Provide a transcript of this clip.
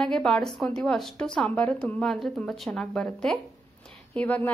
ಬಾಡಿಸ್ಕೊತೀವೋ ಅಷ್ಟು ಸಾಂಬಾರು ತುಂಬ ಅಂದರೆ ತುಂಬ ಚೆನ್ನಾಗಿ ಬರುತ್ತೆ. ಇವಾಗ.